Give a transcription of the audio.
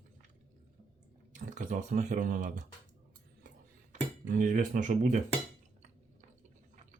Отказался, нахер оно надо. Неизвестно, що буде.